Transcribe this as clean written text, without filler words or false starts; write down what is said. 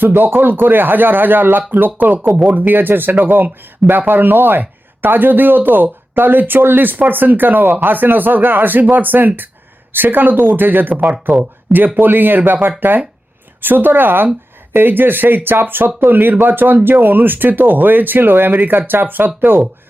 দখল করে হাজার হাজার লাখ লক্ষ লক্ষ ভোট দিয়েছে সেরকম ব্যাপার নয়। তা যদি হতো তাহলে 40% কেন, হাসিনা সরকার 80% সেখানে তো উঠে যেতে পারত যে পোলিংয়ের ব্যাপারটায়। সুতরাং এই যে সেই চাপ সত্ত্বেও নির্বাচন যে অনুষ্ঠিত হয়েছিল আমেরিকার চাপ সত্ত্বেও,